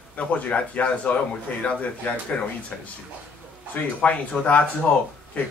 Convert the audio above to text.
那或许来提案的时候，我们可以让这个提案更容易成型。所以欢迎说大家之后可以。